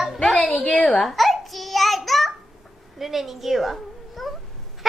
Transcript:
ルネに牛は？ルネに牛は？